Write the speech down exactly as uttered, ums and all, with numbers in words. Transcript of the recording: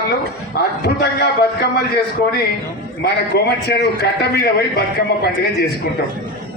అద్భుతంగా బతుకమ్మలు చేసుకొని మన కోమటి చెరువు కట్ట మీద పోయి బతుకమ్మ పండుగ చేసుకుంటాం.